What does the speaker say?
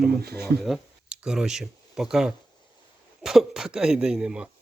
Ремонтували, да? Коротше, поки ідей нема.